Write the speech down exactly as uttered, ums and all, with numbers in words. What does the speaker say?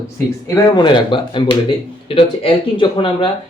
Six. এভাবে মনে রাখবা, আমি বলে দিই, সেটা হচ্ছে অ্যালকিন যখন আমরা।